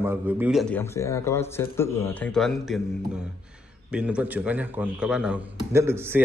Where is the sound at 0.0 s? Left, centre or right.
Centre.